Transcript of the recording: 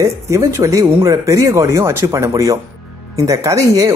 Eventually உங்களோட பெரிய கோலையும் achieve பண்ண முடியும். இந்த கதையே.